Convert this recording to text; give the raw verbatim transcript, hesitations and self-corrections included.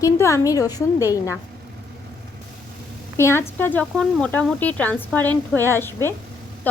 কিন্তু আমি রসুন দেই না। পেঁয়াজটা যখন মোটামুটি ট্রান্সপারেন্ট হয়ে আসবে।